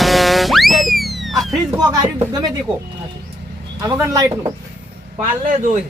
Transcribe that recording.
આ ફ્રીજ કો ગાડી ગમે તે કો, આ વગર લાઈટ નું. પાર્લે જોઈ.